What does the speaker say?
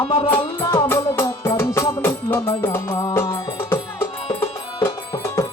আমার আল্লাহ বলে দেখার সাধ মিটল না আমার।